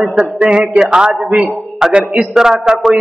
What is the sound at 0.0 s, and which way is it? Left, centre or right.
A man's voice, centre.